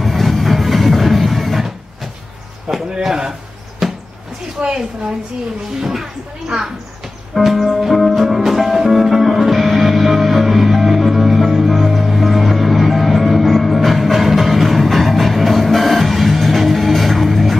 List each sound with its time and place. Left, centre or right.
0.0 s music: centre
2.7 s a sound: right
3.8 s a sound: centre
4.6 s speech: right
6.4 s speech: right
7.3 s music: centre